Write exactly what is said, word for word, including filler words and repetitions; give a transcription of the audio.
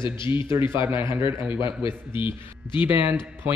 A G thirty-five nine hundred, and we went with the V-band.